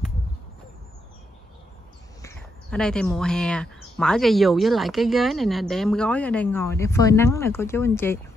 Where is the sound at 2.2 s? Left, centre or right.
Centre.